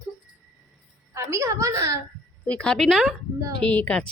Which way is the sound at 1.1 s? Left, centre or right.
Right.